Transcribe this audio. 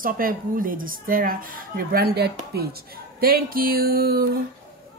Unstoppable Lady Stella rebranded page. Thank you.